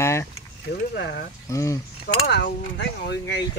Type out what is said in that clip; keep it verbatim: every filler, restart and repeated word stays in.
Hiểu biết là hả? Ừ. Có đâu, thấy ngồi ngay.